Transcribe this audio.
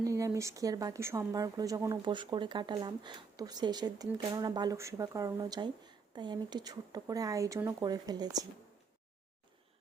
নিরামিষ খেয়ে আর বাকি সোমবারগুলো যখন উপোস করে কাটালাম, তো শেষের দিন কেননা বালক সেবা করানো যায়, তাই আমি একটু ছোট্ট করে আয়োজনও করে ফেলেছি।